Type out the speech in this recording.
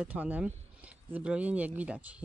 Betonem. Zbrojenie, jak widać,